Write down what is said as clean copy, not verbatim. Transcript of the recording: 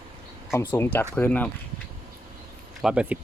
ความสูงจากพื้นนะครับ180